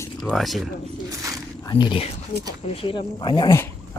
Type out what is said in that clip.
Keluar hasil. Ha, ni dia. Ni tak kena siram. Banyak ni.